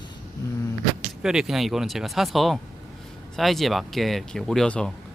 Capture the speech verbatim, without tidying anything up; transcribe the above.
음, 특별히 그냥 이거는 제가 사서 사이즈에 맞게 이렇게 오려서.